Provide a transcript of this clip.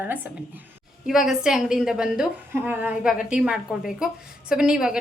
So ಬನ್ನಿ, ಇವಾಗಷ್ಟೇ ಅಂಗಡಿಯಿಂದ ಬಂದು ಇವಾಗ ಟೀ ಮಾಡ್ಕೊಳ್ಬೇಕು. ಸೊ ಬನ್ನಿ ಇವಾಗ.